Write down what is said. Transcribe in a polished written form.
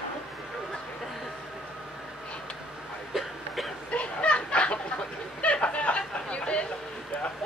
You did? Yeah.